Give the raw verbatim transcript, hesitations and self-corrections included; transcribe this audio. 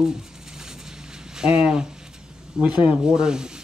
And we send water.